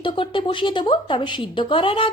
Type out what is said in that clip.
করতে বসিয়ে দেবো। তবে সিদ্ধ করার আগে।